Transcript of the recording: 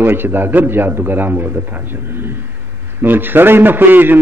وایي چې دا ګرد جادوګران به ورته تعجب. نو چې سړی نه پوهېږي.